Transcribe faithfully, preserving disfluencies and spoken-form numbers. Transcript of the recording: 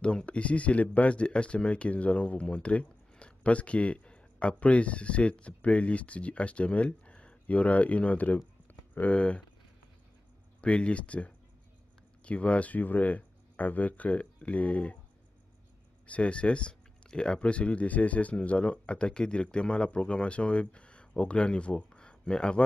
Donc ici, c'est les bases de H T M L que nous allons vous montrer, parce que après cette playlist du H T M L, il y aura une autre, euh, playlist qui va suivre avec les C S S. Et après celui des C S S, nous allons attaquer directement la programmation web au grand niveau. Mais avant